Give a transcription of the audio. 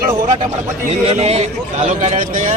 ಹೋರಾಟ ಮಾಡ್ಕೊತೀವಿ. ನಿನ್ನೆ ತಾಲೂಕಾಡಳಿತ.